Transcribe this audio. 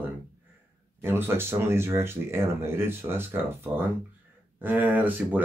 And it looks like some of these are actually animated, so that's kind of fun. And let's see what